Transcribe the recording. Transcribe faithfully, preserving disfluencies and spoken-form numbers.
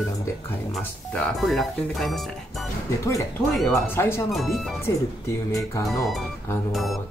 値段で買いました。これ楽天で買いましたね。で、トイレ。トイレは最初のリッツェルっていうメーカーの、あの